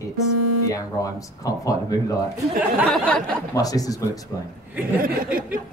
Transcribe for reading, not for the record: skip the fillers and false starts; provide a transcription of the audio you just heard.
It's LeAnn Rimes, Can't Fight the Moonlight. My sisters will explain.